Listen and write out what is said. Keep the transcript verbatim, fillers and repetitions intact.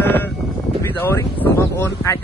វីដេអូនេះសូមបងប្អូនអាច។